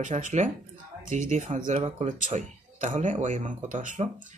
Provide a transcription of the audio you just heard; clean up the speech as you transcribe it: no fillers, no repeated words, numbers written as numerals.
পাশে আসলে 30 দিয়ে 5 দ্বারা ভাগ করলে 6, তাহলে ওয়াই এর মান কত আসলো?